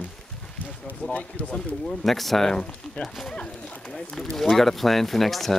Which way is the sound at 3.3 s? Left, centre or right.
Left.